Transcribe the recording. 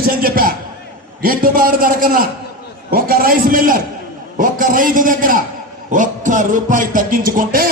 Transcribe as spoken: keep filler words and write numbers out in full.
విషయం చెప్పా. గిట్టుబాటు ధర కన్నా ఒక రైస్ మిల్లర్ ఒక్క రైతు దగ్గర ఒక్క రూపాయి తగ్గించుకుంటే.